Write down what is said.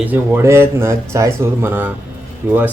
हे जे वडे आहेत ना, चायसोबत म्हणा किंवा.